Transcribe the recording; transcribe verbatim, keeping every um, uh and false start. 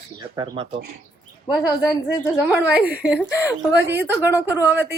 અત્યારમાં તો. બસ હવે જઈને સીધું જમણવાર. પછી એ તો ઘણું ખરું હવે.